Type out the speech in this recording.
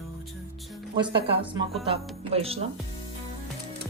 Ось така смакота вийшла.